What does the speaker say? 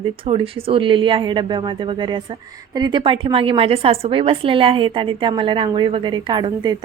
थोडीशीच उरलेली आहे डब्यामध्ये वगैरे असं. तर इथे पाठीमागे माझ्या सासूबाई बसलेल्या आहेत आणि त्या मला रांगोळी वगैरे काढून देत.